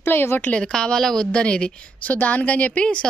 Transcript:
Reply ఇవ్వట్లేదు, కావాలా వద్దనేది. So దానికని చెప్పి.